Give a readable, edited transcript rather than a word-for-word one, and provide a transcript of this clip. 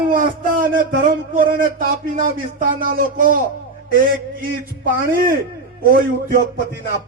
વાંસદા અને ધરમપુર અને તાપીના વિસ્તારના લોકો એક ઇંચ પાણી કોઈ ઉદ્યોગપતિના.